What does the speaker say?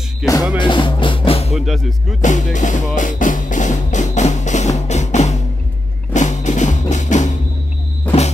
Gekommen und das ist gut so, denke ich mal.